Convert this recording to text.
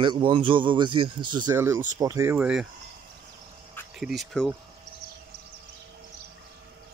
Little ones over with you. This is their little spot here where your kiddies pool.